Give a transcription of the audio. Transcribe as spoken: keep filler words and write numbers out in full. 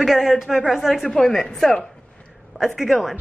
We gotta head to my prosthetics appointment, so let's get going.